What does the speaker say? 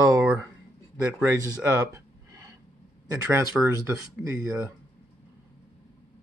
Blower that raises up and transfers the